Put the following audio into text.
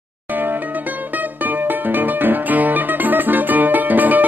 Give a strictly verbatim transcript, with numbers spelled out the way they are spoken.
(no speech)